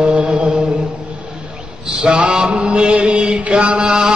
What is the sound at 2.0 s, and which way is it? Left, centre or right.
Chant, right.